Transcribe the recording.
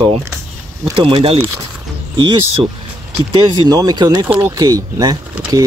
O tamanho da lista. Isso que teve nome que eu nem coloquei, né? Porque